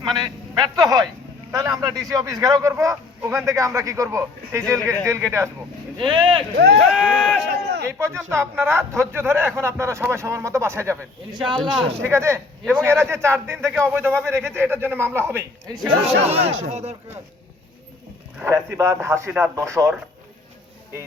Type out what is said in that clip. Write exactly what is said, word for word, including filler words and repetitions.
মানে ব্যর্থ হয়, তাহলে আমরা ডিসি অফিস ঘেরাও করব। ওখান থেকে আমরা কি করব, এই জেল জেল গেটে আসবো। এই পর্যন্ত আপনারা ধৈর্য ধরে এখন আপনারা সবাই সবার মতো বাসায় যাবেন, ঠিক আছে? এবং এরা যে চার দিন থেকে অবৈধভাবে রেখেছে, এটার জন্য মামলা হবেই। ফ্যাসিবাদ হাসিনার দোসর। এই।